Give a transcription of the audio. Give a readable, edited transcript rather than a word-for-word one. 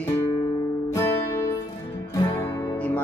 E.